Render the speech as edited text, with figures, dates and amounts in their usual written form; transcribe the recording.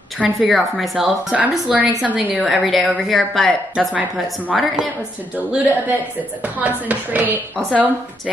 Trying to figure out for myself. So I'm just learning something new every day over here, but that's why I put some water in it, was to dilute it a bit because it's a concentrate. Also, today